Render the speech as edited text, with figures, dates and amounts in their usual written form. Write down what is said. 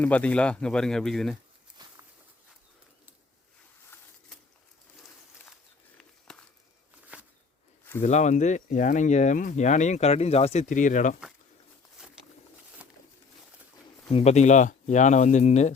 பார்த்தீங்களா? இங்கே பாருங்கள் எப்படி இருக்குதுன்னு. இதெல்லாம் வந்து யானையும் கரடியும் ஜாஸ்தியாக திரியிற இடம். இங்கே பார்த்தீங்களா, யானை வந்து நின்று.